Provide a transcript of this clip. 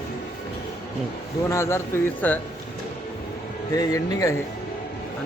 2024चं हे एंडिंग आहे.